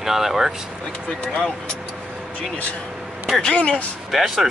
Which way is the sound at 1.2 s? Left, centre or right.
Centre.